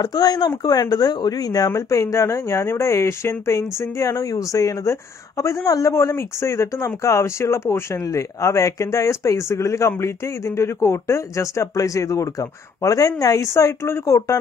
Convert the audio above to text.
അടുത്തതായി നമുക്ക് വേണ്ടത് ഒരു ഇനാമൽ പെയിന്റ് ആണ്. ഞാനിവിടെ ഏഷ്യൻ പെയിന്റ്സിന്റെയാണ് യൂസ് ചെയ്യണത്. അപ്പോൾ ഇത് നല്ലപോലെ മിക്സ് ചെയ്തിട്ട് നമുക്ക് ആവശ്യമുള്ള പോർഷനിൽ ആ വേക്കന്റ് ആയ സ്പേസുകളിൽ കംപ്ലീറ്റ് ഇതിന്റെ ഒരു coat just apply ചെയ്ത് കൊടുക്കാം. വളരെ നൈസ് ആയിട്ടുള്ളൊരു കോട്ടാണ്.